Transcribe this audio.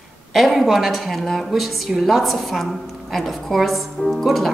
Everyone at Haenle wishes you lots of fun and, of course, good luck.